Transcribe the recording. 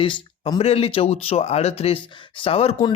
Amreli 1438, Savarkundla.